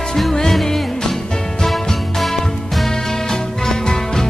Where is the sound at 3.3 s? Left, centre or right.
Centre.